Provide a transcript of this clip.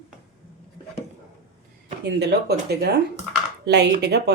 ఇందులో కొద్దిగా లైట్గా.